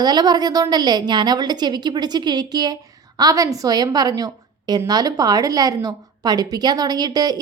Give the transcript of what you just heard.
തല പറഞ്ഞതുകൊണ്ടല്ലേ ഞാൻ അവളുടെ ചെവിക്ക് പിടിച്ച് കിഴുക്കിയേ, അവൻ സ്വയം പറഞ്ഞു. എന്നാലും പാടില്ലായിരുന്നു. പഠിപ്പിക്കാൻ തുടങ്ങിയിട്ട്.